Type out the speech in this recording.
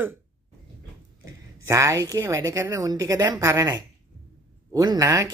සායිකේ වැඩ කරන උන් ටික දැන් පරණයි. උන් නාකි.